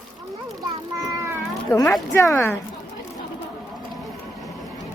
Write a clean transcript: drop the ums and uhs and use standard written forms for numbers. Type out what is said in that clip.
তোমার জামা।